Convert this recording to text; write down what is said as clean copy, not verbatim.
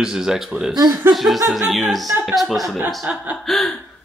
Uses expletives. She just doesn't use explicitives.